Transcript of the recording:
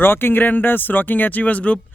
Rocking Rangers, rocking achievers group.